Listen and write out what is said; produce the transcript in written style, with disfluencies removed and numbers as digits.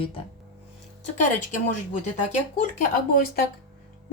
Цукерочки можуть бути так, як кульки, або ось так.